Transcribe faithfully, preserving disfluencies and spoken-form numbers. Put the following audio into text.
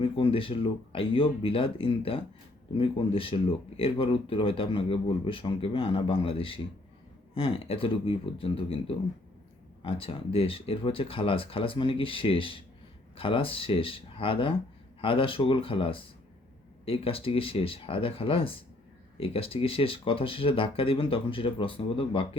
কোন দেশের লোক? আইয়ো বিলাদ ইনতা, তুমি কোন দেশের লোক? এরপর উত্তর হয়তো আপনাকে বলবে সংক্ষেপে আনা বাংলাদেশি। হ্যাঁ, এতটুকুই পর্যন্ত কিন্তু। আচ্ছা, দেশ। এরপর হচ্ছে খালাস। খালাস মানে কি? শেষ। খালাস শেষ। হাদা হাদা সগোল খালাস, এই কাজটি কি শেষ? হাদা খালাস, এই কাজটি কি শেষ? কথা শেষে ধাক্কা দিবেন, তখন সেটা প্রশ্নবোধক বাক্যে।